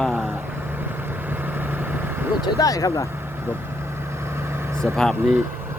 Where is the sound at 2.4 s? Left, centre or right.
Left.